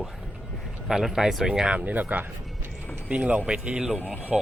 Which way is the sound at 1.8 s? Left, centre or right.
Right.